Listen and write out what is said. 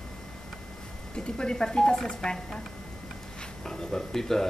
Che tipo di partita si aspetta? Una partita